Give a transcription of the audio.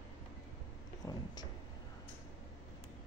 Und.